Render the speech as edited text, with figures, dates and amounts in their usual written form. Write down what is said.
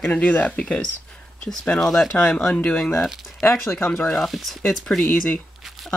Gonna do that because just spent all that time undoing that. It actually comes right off. It's pretty easy.